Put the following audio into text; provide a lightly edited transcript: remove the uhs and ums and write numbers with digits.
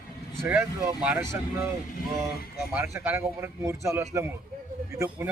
सगळ्याच महाराष्ट्रातनं, महाराष्ट्र कानाकोपऱ्यात मोर्चा चालू असल्यामुळं इथं पुण्या.